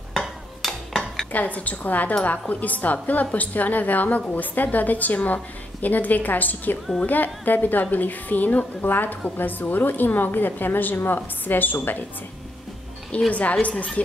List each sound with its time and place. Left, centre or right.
0.1 s stir: centre
1.3 s a woman's voice: left
13.3 s a woman's voice: left